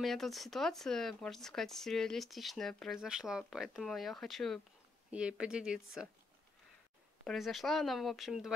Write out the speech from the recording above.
У меня тут ситуация, можно сказать, сюрреалистичная произошла, поэтому я хочу ей поделиться. Произошла она, в общем, 2